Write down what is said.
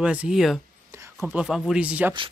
Hier. Kommt drauf an, wo die sich abspielen.